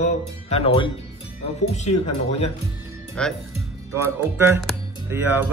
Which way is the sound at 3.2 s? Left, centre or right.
Centre.